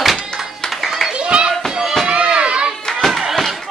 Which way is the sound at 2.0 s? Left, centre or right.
Right.